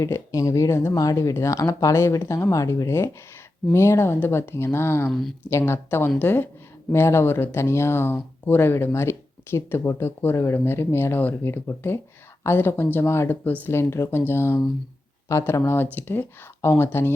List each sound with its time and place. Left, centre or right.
0.0 s speech: left
1.1 s speech: left